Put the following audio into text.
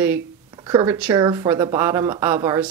The curvature for the bottom of our